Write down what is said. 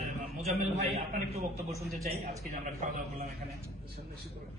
মোজাম্মেল ভাই, আপনার একটু বক্তব্য শুনতে চাই আজকে যে আমরা খাওয়া দাওয়া করলাম এখানে।